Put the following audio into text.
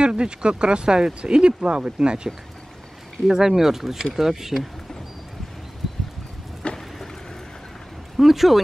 Бердочка красавица. Иди плавать нафиг. Я замерзла что-то вообще. Ну что вы